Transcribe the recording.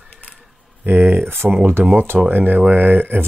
from all the motor, and I have